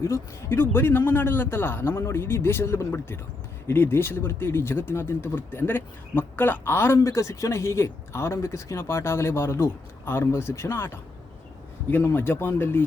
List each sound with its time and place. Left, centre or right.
0.0 s a man's voice: left